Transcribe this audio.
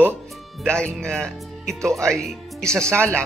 Dahil nga ito ay isasalang.